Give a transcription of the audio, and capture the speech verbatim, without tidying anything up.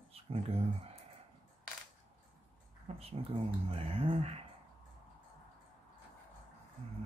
It's gonna go, that's gonna go on there. And